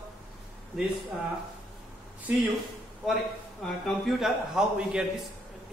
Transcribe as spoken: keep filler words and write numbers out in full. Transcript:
This uh, C U or uh, computer, how we get this.